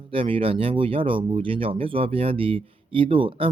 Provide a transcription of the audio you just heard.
သဗ္ဗညုတဉာဏ်ကို ရတော်မူခြင်းကြောင့် မြတ်စွာဘုရားသည် ဤသို့အံ့